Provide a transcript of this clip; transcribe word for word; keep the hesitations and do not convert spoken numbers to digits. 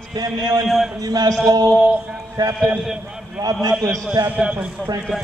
Cam Nealon from UMass Lowell, captain. Rob Nicholas, captain from Franklin.